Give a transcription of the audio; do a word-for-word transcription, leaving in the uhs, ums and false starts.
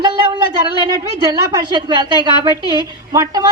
మండల లెవెల్లో జరగలేనటివి జిల్లా పరిషత్కు వెళ్తాయి కాబట్టి మొట్టమొదటి.